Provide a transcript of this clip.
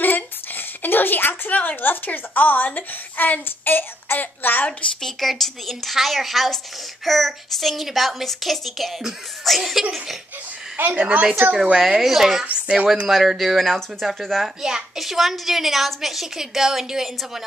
Until she accidentally left hers on, and it loudspeaker to the entire house, her singing about Miss Kissy Kids. And then they took it away? Yeah. They wouldn't let her do announcements after that? Yeah. If she wanted to do an announcement, she could go and do it in someone